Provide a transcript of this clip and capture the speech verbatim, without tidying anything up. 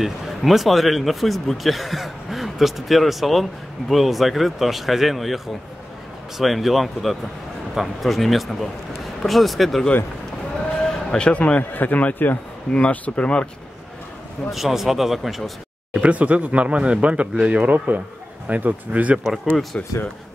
Мы смотрели на Фейсбуке, то что первый салон был закрыт, потому что хозяин уехал по своим делам куда-то. Там тоже не местный был. Пришлось искать другой. А сейчас мы хотим найти наш супермаркет, ну, потому что у нас вода закончилась. И в принципе, вот этот нормальный бампер для Европы. Они тут везде паркуются, все.